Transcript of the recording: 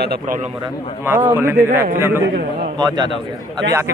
ज़्यादा प्रॉब्लम हो रहा है, मास्क खोलने नहीं दे रहा है। एक्चुअली हम लोग बहुत ज़्यादा हो गया अभी आके।